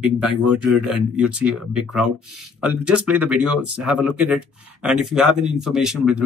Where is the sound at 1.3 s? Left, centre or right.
Centre.